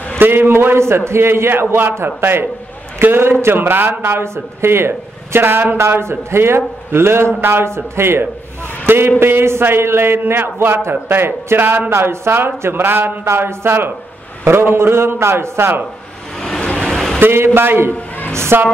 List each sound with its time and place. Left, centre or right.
0.2 s a man's voice: right
4.0 s a man's voice: right
5.8 s a man's voice: right
16.8 s a sound: centre
17.2 s a man's voice: right
18.3 s a man's voice: right